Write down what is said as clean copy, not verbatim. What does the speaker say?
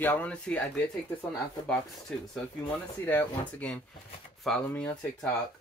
Y'all want to see, I did take this one out the box too. So if you want to see that, once again, follow me on TikTok.